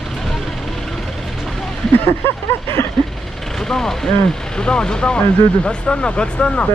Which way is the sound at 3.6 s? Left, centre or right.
Centre.